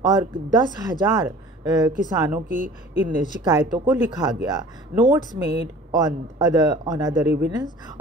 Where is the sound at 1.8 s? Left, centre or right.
Centre.